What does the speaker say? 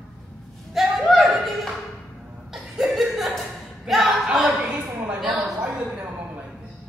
That was funny to you? I look at someone like, Mama, why you looking at my mama like that?